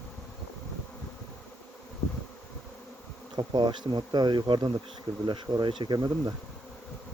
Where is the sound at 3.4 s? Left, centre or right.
Right.